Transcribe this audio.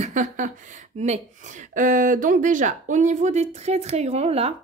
Mais, donc déjà, au niveau des très très grands, là,